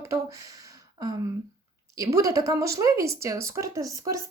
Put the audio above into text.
Тобто і буде така можливість.